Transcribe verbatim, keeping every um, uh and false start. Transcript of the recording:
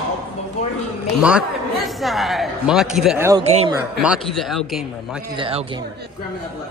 Maki, Maki the L Gamer. Maki the L Gamer. Maki the L Gamer.